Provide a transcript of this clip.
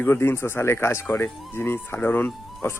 দীর্ঘদিন সোশ্যালে কাজ করে, যিনি সাধারণ।